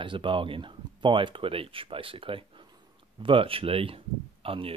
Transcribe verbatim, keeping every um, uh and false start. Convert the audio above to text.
Is a bargain. Five quid each, basically. Virtually unused.